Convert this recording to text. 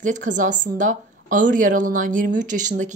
Bisiklet kazasında ağır yaralanan 23 yaşındaki